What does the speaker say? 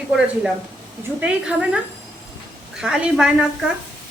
করেছিলাম, কিছুতেই খাবে না, খালি বায়নাক্কা।